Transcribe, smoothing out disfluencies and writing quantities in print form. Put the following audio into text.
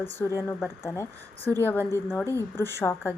ಸೂರ್ಯನೂ ಬರ್ತಾನೆ. ಸೂರ್ಯ ಬಂದಿದ್ದು ನೋಡಿ ಇಬ್ಬರು ಶಾಕ್ ಆಗಿ.